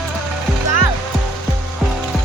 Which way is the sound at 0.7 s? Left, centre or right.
Left.